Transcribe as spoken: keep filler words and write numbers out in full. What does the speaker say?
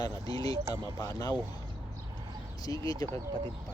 Nga dili ka mapanaw. Sige jud kag patid.